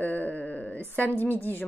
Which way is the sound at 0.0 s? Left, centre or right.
Left.